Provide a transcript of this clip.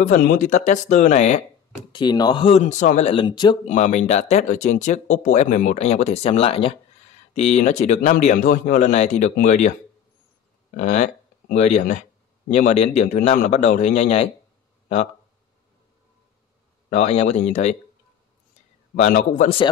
Cái phần Multitouch Tester này ấy, thì nó hơn so với lại lần trước mà mình đã test ở trên chiếc Oppo F11, anh em có thể xem lại nhé. Thì nó chỉ được 5 điểm thôi, nhưng mà lần này thì được 10 điểm. Đấy, 10 điểm này. Nhưng mà đến điểm thứ 5 là bắt đầu thấy nháy nháy. Đó. Đó, anh em có thể nhìn thấy. Và nó cũng vẫn sẽ